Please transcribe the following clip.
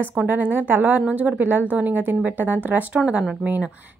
చేసుకుంటాను. ఎందుకంటే తెల్లవారి నుంచి కూడా పిల్లలతో ఇంకా తినిపెట్టేది అంత రెస్ట్ ఉండదు అన్నమాట మెయిన్.